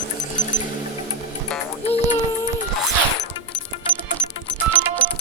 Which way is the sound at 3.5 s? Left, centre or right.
Centre.